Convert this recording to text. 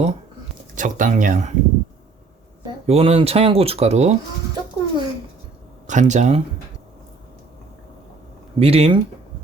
적당량. 요거는 청양고춧가루, 조금만. 간장, 미림.